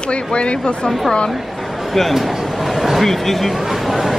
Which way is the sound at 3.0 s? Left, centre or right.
Centre.